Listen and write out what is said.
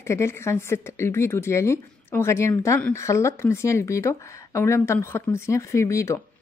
كذلك غنسد البيدو ديالي وغادي نبدا نخلط مزيان البيدو اولا نبدا نخلط مزيان في البيدو.